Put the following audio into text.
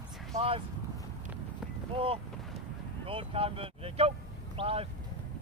5, 4, good, Camden. Ready, go. 5.